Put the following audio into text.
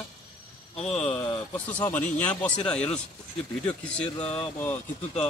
अब कस्तो छ भने यहाँ बसेर हेर्नुहोस्, यो भिडियो खिचेर अब खिच्नु त।